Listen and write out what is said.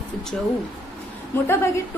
જવું. મોટાભાગે.